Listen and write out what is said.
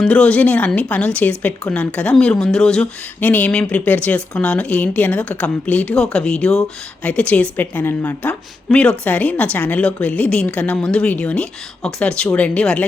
ముందు రోజే నేను అన్ని పనులు చేసి పెట్టుకున్నాను కదా. మీరు ముందు రోజు నేను ఏమేమి ప్రిపేర్ చేసుకున్నాను ఏంటి అనేది ఒక కంప్లీట్గా ఒక వీడియో అయితే చేసి పెట్టాను అనమాట. మీరు ఒకసారి నా ఛానల్లోకి వెళ్ళి దీనికన్నా ముందు వీడియోని ఒకసారి చూడండి.